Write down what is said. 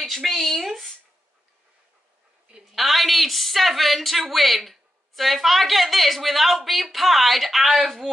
Which means I need 7 to win. So if I get this without being pied, I have won.